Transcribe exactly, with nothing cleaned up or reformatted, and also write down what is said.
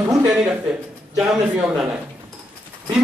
मजबूर नहीं रखते, चाहे हमने बीमा बनाना है।